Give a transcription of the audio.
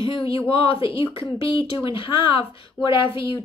Who you are, that you can be, do and have whatever you